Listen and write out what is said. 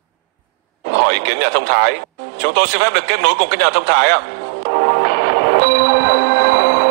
Hỏi ý kiến nhà thông thái. Chúng tôi xin phép được kết nối cùng các nhà thông thái ạ.